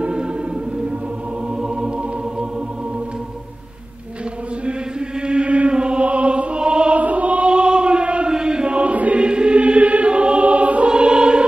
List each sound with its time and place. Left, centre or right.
5.2 s chant: right
6.0 s music: right
7.0 s music: right
7.4 s chant: right
8.3 s chant: right
8.9 s choir: right
9.2 s choir: right
10.4 s choir: right
10.9 s choir: right